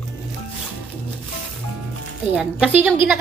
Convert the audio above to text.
Ayan. Kasi yung